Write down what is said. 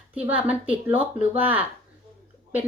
ที่ว่ามันติดลบหรือว่า เป็น